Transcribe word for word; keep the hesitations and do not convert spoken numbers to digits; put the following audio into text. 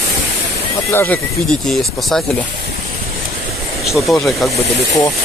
На пляже, как видите, есть спасатели, что тоже как бы далеко.